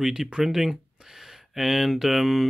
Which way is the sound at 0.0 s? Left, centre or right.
Centre.